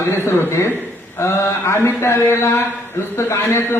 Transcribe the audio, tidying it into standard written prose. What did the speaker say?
Sir होते. आम्ही त्यावेळेला नुसतं गाण्याचं.